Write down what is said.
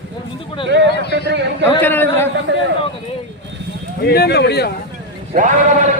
ಅವಕ್ಕೇನು ಹೇಳಿದ್ರ? ವಾಹನದ ಮಾಲೀಕ.